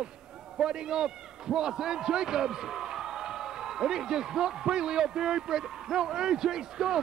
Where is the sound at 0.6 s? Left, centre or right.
Right.